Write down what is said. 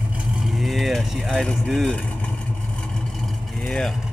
Yeah, she idles good. Yeah.